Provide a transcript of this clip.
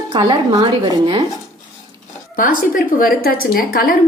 Colour மாறி வருங்க. பாசிப்பருப்பு வறுத்தாச்சுங்க. கலர்.